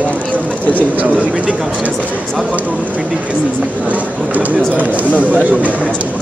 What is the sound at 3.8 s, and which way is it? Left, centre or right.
Speech, right.